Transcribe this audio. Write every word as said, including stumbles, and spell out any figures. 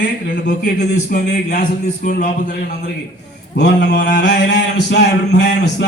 రెండు బొక్కెట్లు తీసుకోండి, గ్లాసులు తీసుకోండి, లోపల జరగండి అందరికీ. ఓం నమో నారాయణాయ నమస్వాయ బ్రహ్మణాయ నమస్వాయ.